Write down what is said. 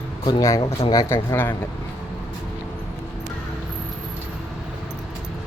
คนงานก็มาทำงานกันข้างล่างเนี่ย